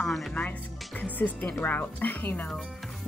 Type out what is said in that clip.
On a nice consistent route, you know.